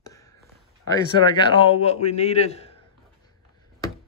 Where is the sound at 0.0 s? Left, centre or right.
Centre.